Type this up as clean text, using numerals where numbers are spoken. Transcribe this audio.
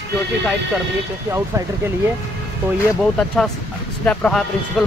Security tight कर दी है क्योंकि आउटसाइडर के लिए, तो ये बहुत अच्छा स्टेप रहा प्रिंसिपल।